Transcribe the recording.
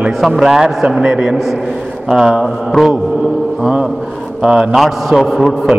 Some rare seminarians prove not so fruitful.